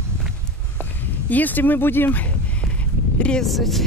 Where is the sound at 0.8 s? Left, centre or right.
Left.